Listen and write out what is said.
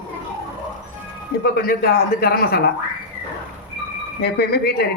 இப்போ கொஞ்சம் வந்து கரம் மசாலா எப்பயுமே வீட்டில்.